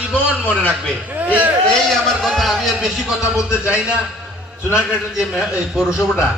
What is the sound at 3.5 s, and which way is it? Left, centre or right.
Speech, left.